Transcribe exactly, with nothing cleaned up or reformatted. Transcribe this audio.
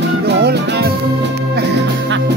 The whole art.